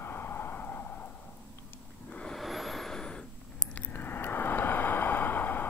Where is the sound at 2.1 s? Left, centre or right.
Centre.